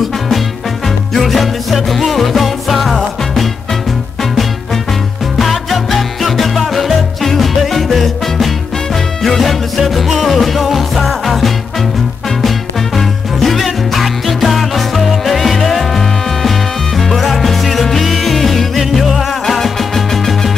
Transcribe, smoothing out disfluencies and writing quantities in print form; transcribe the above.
You'll help me set the woods on fire. I just bet you if I let you, baby, you'll help me set the woods on fire. You've been acting kind of slow, baby, but I can see the gleam in your eye.